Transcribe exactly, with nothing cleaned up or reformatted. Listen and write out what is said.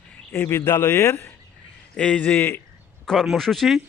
এই বিদ্যালয়ের এই যে কর্মসূচি।